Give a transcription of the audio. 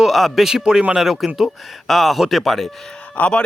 বেশি পরিমাণেরও কিন্তু হতে পারে। আবার।